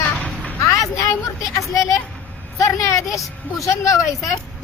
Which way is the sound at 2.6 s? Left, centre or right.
Left.